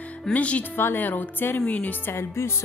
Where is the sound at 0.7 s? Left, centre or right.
Left.